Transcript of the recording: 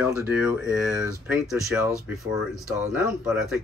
To do is paint the shelves before installing them, but I think